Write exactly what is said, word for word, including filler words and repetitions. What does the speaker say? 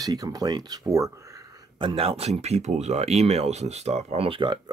Complaints for announcing people's uh, emails and stuff. I almost got